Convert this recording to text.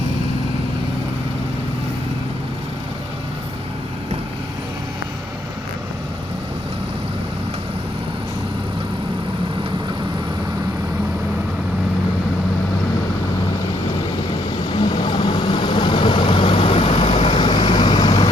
(no speech)